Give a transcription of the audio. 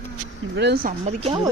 ഇവിടെ സമ്മതിക്കാവോ?